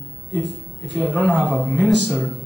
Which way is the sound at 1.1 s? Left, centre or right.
Left.